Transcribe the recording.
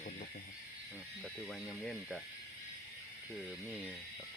ขนลุกไหมครับ ก็ถือว่ายามเว้นก็คือมี